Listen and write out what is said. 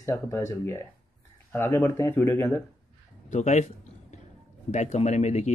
से आपको पता चल गया है। अब आगे बढ़ते हैं इस वीडियो के अंदर। तो गाइस बैक कैमरे में देखिए।